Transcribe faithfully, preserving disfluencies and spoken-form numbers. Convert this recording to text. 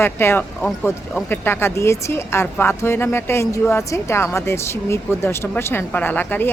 একটা অঙ্ক অঙ্কের টাকা দিয়েছি। আর পাথওয়ে নামে একটা এনজিও আছে, এটা আমাদের মিরপুর দশ নম্বর সেনপাড়া এলাকারই।